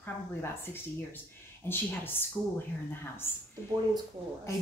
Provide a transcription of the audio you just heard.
Probably about 60 years. And she had a school here in the house. The boarding school. A